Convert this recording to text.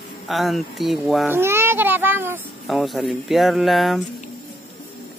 Antigua. No la grabamos. Vamos a limpiarla.